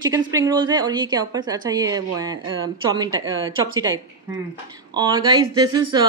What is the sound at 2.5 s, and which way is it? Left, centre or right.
Speech, right.